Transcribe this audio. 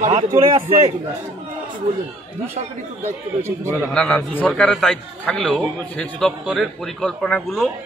চলে আসছে। না না, দু সরকারের দায়িত্ব থাকলেও সেচ দপ্তরের পরিকল্পনাগুলো।